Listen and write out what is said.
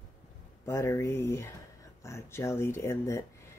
buttery, jellied, and that